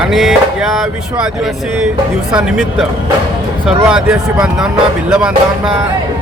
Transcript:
आणि या विश्व आदिवासी दिवसानिमित्त सर्व आदिवासी बांधवांना, भिल्ल बांधवांना.